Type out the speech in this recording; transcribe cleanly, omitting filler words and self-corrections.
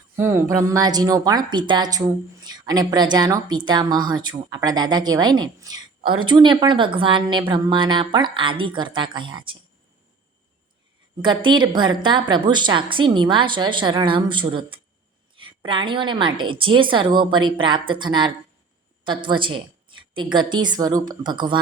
હું બ્રહ્માજીનો પણ પિતા છું અને પ્રજાનો પિતામહ છું. આપણા દાદા કહેવાય ને. અર્જુને પણ ભગવાનને બ્રહ્માના પણ આદિ કરતા કહ્યા છે. ગતિર્ભર્તા પ્રભુ સાક્ષી નિવાસ શરણમ સુહૃત. પ્રાણીઓને માટે જે સર્વોપરી પ્રાપ્ત થનાર તત્વ છે તે ગતિ સ્વરૂપ ભગવાન.